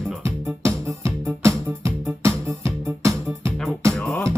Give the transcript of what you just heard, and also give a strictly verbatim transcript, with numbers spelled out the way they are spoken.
해볼게요.